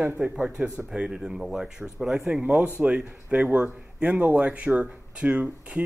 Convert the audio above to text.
They participated in the lectures, but I think mostly they were in the lecture to keep